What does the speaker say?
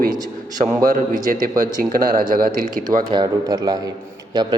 100 विजेतेपद जिंकणारा जगातील कितवा खेळाडू ठरला आहे? या.